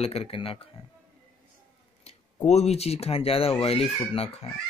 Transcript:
करके ना खाएं। कोई भी चीज़ खाएं, ज़्यादा ऑयली फूड ना खाएं।